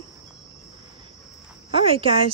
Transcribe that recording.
All right, guys.